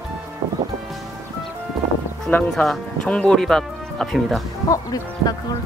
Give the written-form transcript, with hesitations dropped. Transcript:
분황사 청보리밭 앞입니다. 우리 나 그걸.